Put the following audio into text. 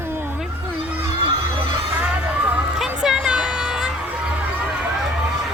ไม่เคย 괜찮아.